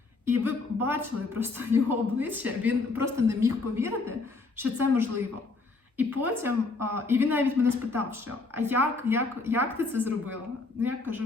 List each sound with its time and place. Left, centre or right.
0.4 s a woman's voice: centre